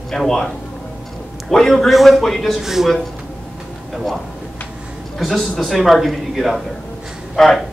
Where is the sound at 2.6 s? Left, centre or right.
Centre.